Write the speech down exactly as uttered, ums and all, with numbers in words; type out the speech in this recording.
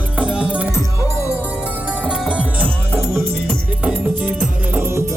వచ్చావయ్యా. మానవుల్ని విడిపించి పరలోక.